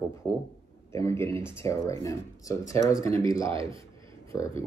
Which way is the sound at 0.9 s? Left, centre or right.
Centre.